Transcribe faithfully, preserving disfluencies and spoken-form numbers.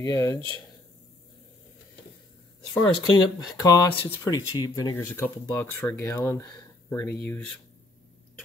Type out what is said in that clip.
The edge. As far as cleanup costs, it's pretty cheap. Vinegar's a couple bucks for a gallon. We're gonna use